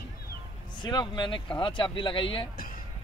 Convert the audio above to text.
सिर्फ मैंने कहाँ चाबी लगाई है?